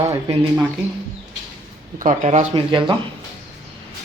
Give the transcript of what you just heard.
అయిపోయింది మనకి. ఇంకా టెరాస్ మీదకి వెళ్దాం.